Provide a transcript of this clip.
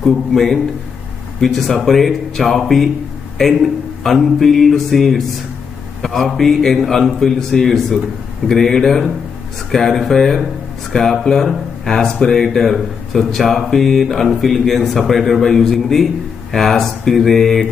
Equipment which separate chaffy and unfilled seeds. Chaffy and unfilled seeds. Grader, scarifier, scapular, aspirator. So chaffy and unfilled grains separated by using the aspirator.